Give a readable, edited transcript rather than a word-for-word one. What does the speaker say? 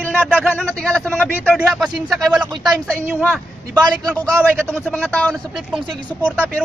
Na daghan na natingala sa mga bitter diha, pasensya kay wala koy time sa inyo ha. Nibalik lang ko gaway katungod sa mga tao na sa flipong sige suporta pero.